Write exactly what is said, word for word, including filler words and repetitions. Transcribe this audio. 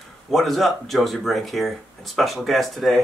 What is up? Josie Brink here, and special guest today,